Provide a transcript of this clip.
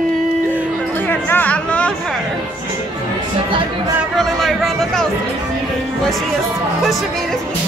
Leah, no, I love her. I do not really like roller coasters, but she is pushing me to